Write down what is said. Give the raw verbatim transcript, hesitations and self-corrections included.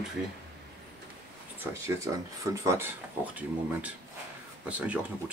Irgendwie, ich zeige es jetzt an, fünf Watt braucht die im Moment. Was eigentlich auch eine gute